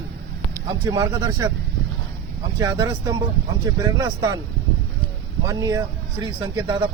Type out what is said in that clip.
आमचे मार्गदर्शक, आमचे आधारस्तंभ, आमचे प्रेरणास्थान माननीय श्री संकेतदादा.